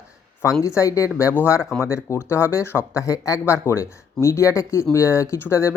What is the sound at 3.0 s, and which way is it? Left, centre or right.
Speech, left.